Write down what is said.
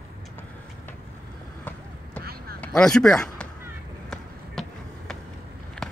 Voilà, super.